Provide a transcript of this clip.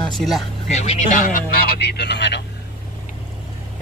Sila. Kaya Winnie, naangat na ako dito ng ano.